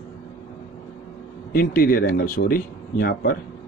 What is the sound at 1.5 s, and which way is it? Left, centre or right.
Speech, left.